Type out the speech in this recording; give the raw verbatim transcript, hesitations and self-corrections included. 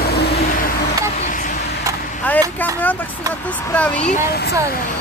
A jede kamion, tak se na to spraví. Mercedes.